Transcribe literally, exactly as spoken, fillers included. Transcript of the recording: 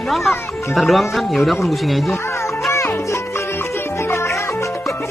Doang kok. Bentar doang kan? Ya udah aku nunggu sini aja.